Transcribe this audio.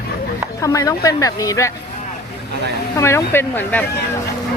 ทำไมต้องเป็นแบบนี้ด้วย อะไรอะ ทำไมต้องเป็นเหมือนแบบ